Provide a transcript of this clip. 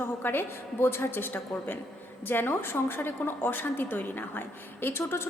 সহকারে বোঝার চেষ্টা করবেন, যেন সংসারে কোনো অশান্তি তৈরি না হয়। এই ছোট ছোট।